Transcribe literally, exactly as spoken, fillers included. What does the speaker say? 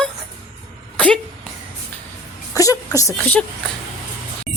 খুশুক খুশুক করছে, খুশুক।